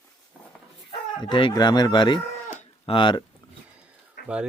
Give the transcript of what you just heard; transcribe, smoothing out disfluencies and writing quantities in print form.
এটাই গ্রামের বাড়ি। আর বাড়ি।